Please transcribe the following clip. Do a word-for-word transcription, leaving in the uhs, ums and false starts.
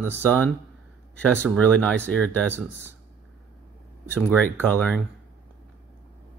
In the sun, she has some really nice iridescence, some great coloring.